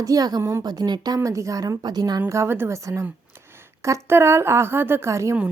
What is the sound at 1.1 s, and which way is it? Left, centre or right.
A woman's voice, right.